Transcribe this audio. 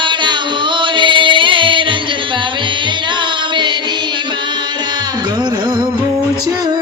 ચડાવો રે રંજન ભાવેણા બેની મારા. ગરબો.